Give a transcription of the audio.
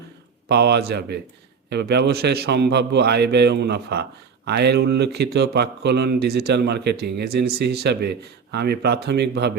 পাওয়া যাবে। এবার ব্যবসায়ের সম্ভাব্য আয়, ব্যয় ও মুনাফা। আয়ের উল্লেখিত প্রাক্কলন। Digital marketing agency হিসাবে আমি প্রাথমিকভাবে।